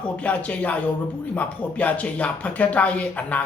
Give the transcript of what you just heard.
ဖော်ပြချက်ရရော report တွေမှာဖော်ပြချက်ရ Paqueta ရဲ့အနာ